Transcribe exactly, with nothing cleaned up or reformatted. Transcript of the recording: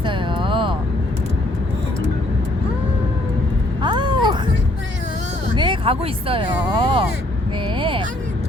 있어요. 아우, 네, 가고 있어요. 네.